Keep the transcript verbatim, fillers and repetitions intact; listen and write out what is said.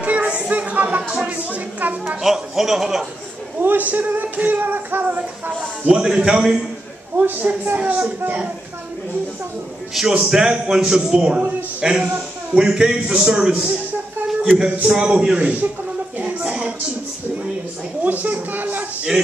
Oh, hold on, hold on. What did you tell me? I was actually deaf when I was born. She was deaf when she was born. And when you came to the service, you had trouble hearing. Yes, I had tubes put in my ears like four times. And